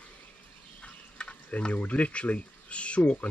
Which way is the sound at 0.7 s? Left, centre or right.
Left.